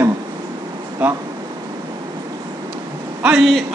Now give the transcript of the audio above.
Tá? Aí,